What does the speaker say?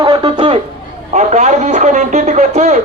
కొట్టించి ఆ కారు తీసుకొని ఇంటింటికి వచ్చి.